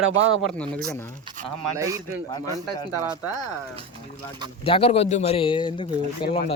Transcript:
బాగా పడుతుంది అదిగనా. లైట్ మంట వచ్చిన తర్వాత ఇది బాగా. దగ్గరకు వద్దు మరి, ఎందుకు పిల్ల ఉండాలి.